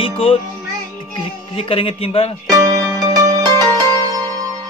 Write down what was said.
को क्लिक करेंगे 3 बार।